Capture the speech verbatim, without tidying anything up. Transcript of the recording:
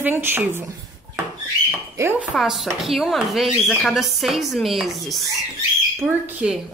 Preventivo. Eu faço aqui uma vez a cada seis meses. Por quê?